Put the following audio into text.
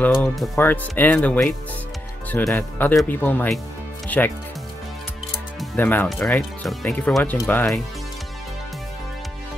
The parts and the weights so that other people might check them out. All right, so thank you for watching. Bye.